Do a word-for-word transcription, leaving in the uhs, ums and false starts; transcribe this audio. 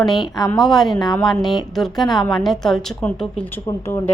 అమ్మవారి నామాన్ని, దుర్గనామాన్ని తలుచుకుంటూ పిలుచుకుంటూ ఉండే.